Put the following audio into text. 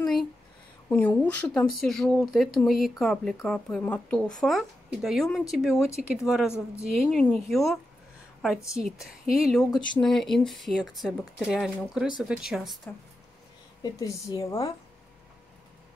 У нее уши там все желтые. Это мы ей капли капаем от ОФа и даем антибиотики 2 раза в день. У нее отит и легочная инфекция бактериальная. У крыс это часто. Это Зева.